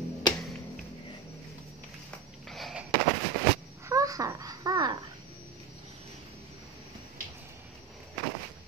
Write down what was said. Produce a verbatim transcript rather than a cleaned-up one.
Ha ha ha.